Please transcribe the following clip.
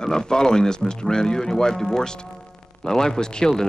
I'm not following this, Mr. Rand. Are you and your wife divorced? My wife was killed in